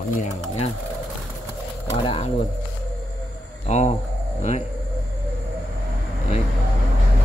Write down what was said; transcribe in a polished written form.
Như nào nhá, quá đã luôn, to đấy. Đấy.